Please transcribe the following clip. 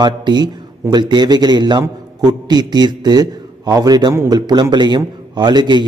காட்டி உங்கள் தேவைகளை எல்லாம் கொட்டி தீர்த்து அவரிடம் உங்கள் புலம்பலையும் அழுகையும்.